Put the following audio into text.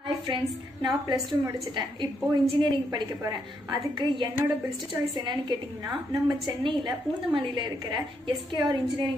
Hi friends, நான் +2 முடிச்சிட்டேன். இப்போது இன்ஜினியரிங் படிக்க போகிறேன். அதுக்கு என்னோட பெஸ்ட் சாய்ஸ் என்னன்னு கேட்டிங்கன்னா, நம்ம சென்னையில் பூந்தமல்லியில் இருக்கிற எஸ்கேஆர் இன்ஜினியரிங்.